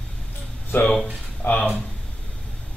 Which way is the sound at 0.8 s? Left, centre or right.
Centre.